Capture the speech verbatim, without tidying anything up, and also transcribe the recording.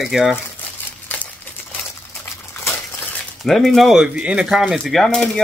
Y'all. Let me know if in the comments if y'all know any.